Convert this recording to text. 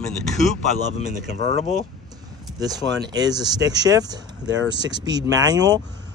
In the coupe, I love them in the convertible. This one is a stick shift. They're a 6-speed manual.